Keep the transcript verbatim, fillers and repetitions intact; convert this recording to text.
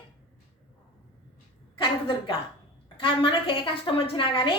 కనకదుర్గ. మనకి ఏ కష్టం వచ్చినా కానీ.